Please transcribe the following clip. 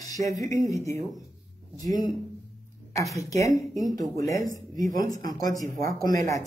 J'ai vu une vidéo d'une Africaine, une Togolaise vivante en Côte d'Ivoire, comme elle a